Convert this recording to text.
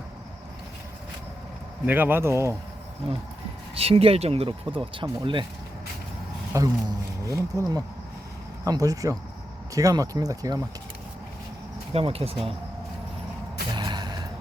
내가 봐도 신기할 정도로 포도 참 원래, 아이고, 이런 포도 뭐 한번 보십시오. 기가 막힙니다. 기가 막혀. 기가 막혀서. 야.